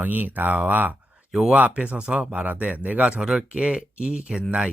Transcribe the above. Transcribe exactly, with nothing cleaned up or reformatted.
영이 나와 여호와 앞에 서서 말하되 내가 저를 깨이겠나이까.